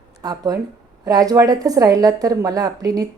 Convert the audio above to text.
आपण राजवाड्यातच राहिलात तर मला आपली नित्य.